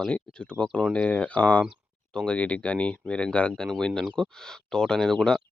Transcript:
చుట్టుపక్కల ఉండే తొంగగడ్డికి కానీ వేరే గరగ కానీ పోయిందనుకో తోట అనేది కూడా.